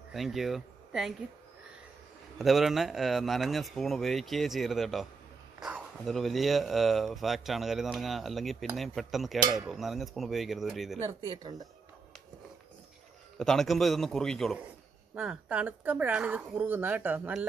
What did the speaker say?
Thank you. Thank you. അതേപോലെ തന്നെ നനഞ്ഞ സ്പൂൺ ഉപയോഗിക്കുകയേ ചെയ്യരുത് കേട്ടോ. അതൊരു വലിയ ഫാക്റ്റാണ്. കാര്യം എന്ന് പറഞ്ഞാൽ അല്ലെങ്കിൽ പിന്നെയും പെട്ടെന്ന് കേടായി പോകും. നനഞ്ഞ സ്പൂൺ ഉപയോഗിക്കരുത് ഒരു രീതിയിൽ. നിർത്തിയിട്ടുണ്ട്. തണുക്കുമ്പോൾ ഇതൊന്ന് കുറുകിക്കോളും. ആ, തണുക്കുമ്പോഴാണ് ഇത് കുറുകുന്നത് കേട്ടോ. നല്ല.